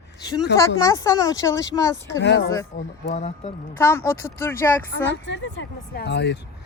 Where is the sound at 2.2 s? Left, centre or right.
Left.